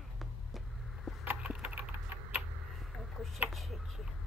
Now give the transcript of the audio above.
Jakoś się świeci.